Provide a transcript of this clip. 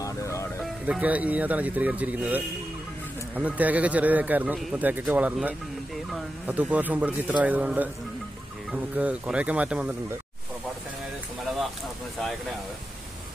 ഇതൊക്കെ ഇതിനകത്താണ് ചിത്രീകരിച്ചിരിക്കുന്നത്. അന്ന് തേക്കൊക്കെ ചെറിയ തേക്കായിരുന്നു. ഇപ്പോൾ തേക്കൊക്കെ വളർന്ന് 10-30 വർഷം മുമ്പത്തെ ചിത്രമായതുകൊണ്ട് നമുക്ക് കുറേയൊക്കെ മാറ്റം വന്നിട്ടുണ്ട്. പുറപ്പാട് സിനിമയിൽ സുമലത നടത്തുന്ന ചായക്കടയാണത്.